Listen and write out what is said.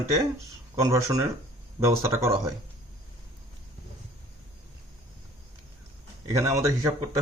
কনভার্সনের ব্যবস্থাটা করা হয়। এখানে আমাদের হিসাব করতে